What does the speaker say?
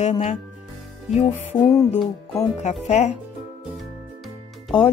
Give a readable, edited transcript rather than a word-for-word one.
E o fundo com café? Olha.